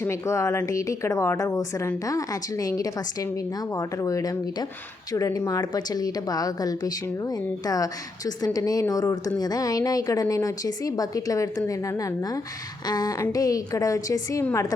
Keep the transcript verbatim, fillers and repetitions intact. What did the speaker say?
ఎక్కువ కావాలంటే గిట ఇక్కడ వాటర్ పోస్తారంట. యాక్చువల్ నేను గిట ఫస్ట్ టైం విన్నా వాటర్ పోయడం గిట. చూడండి, మాడిపచ్చలు గిట బాగా కలిపేసిండ్రు. ఎంత చూస్తుంటేనే నోరు ఊరుతుంది కదా. అయినా ఇక్కడ నేను వచ్చేసి బకెట్లో పెడుతుంది అని అన్న. అంటే ఇక్కడ వచ్చేసి మడత.